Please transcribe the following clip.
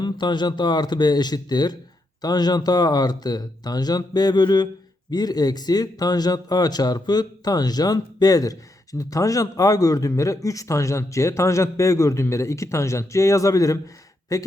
Tanjant A artı B eşittir. Tanjant A artı tanjant B bölü 1 eksi tanjant A çarpı tanjant B'dir. Şimdi tanjant A gördüğüm yere 3 tanjant C, tanjant B gördüğüm yere 2 tanjant C yazabilirim. Peki.